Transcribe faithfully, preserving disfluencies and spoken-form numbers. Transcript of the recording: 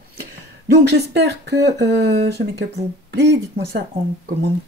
Donc j'espère que euh, ce make-up vous plaît. Dites-moi ça en commentaire.